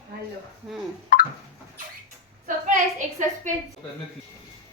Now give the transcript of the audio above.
હાલો. Surprise, એક suspense. નથી.